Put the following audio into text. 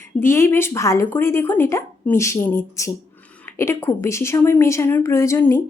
দিয়েই বেশ ভালো করে দেখুন এটা মিশিয়ে নিচ্ছি। এটা খুব বেশি সময় মেশানোর প্রয়োজন নেই।